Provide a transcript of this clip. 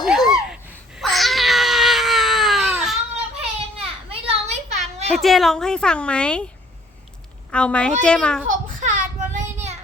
ไม่ร้องแล้วเพลงอ่ะ ไม่ร้องให้ฟังแล้ว ให้เจ้ร้องให้ฟังไหม เอาไหมให้เจ้มา ผมขาดหมดเลยเนี่ย